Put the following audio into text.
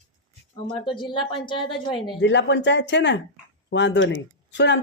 અમારે તો જિલ્લા પંચાયત જ હોય ને. જિલ્લા પંચાયત છે ને, વાંધો નહીં. શું નામ?